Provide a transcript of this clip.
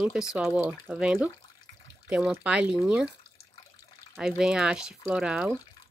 Pessoal, ó, tá vendo? Tem uma palhinha. Aí vem a haste floral.